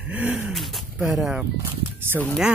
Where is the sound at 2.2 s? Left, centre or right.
Centre.